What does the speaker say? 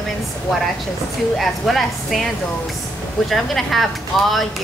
Women's huaraches too, as well as sandals, which I'm gonna have all